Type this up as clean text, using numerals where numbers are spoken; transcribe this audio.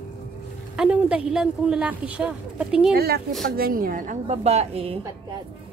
Anong dahilan kung lalaki siya? Patingin. Lalaki pag ganyan, ang babae.